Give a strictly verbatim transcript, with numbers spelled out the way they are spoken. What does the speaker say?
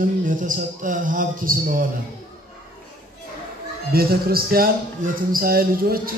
የተሰጠ ሀብት ስለሆነ ቤተ ክርስቲያን የትንሣኤ ልጆች።